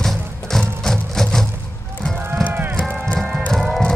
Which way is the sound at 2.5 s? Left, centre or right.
Right.